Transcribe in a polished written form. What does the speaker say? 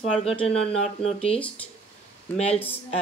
Forgotten or not noticed, melts.